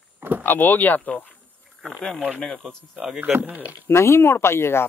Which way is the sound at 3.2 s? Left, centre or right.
Right.